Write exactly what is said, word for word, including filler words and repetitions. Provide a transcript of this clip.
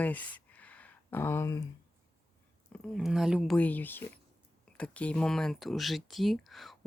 Весь на будь-який такий момент у житті.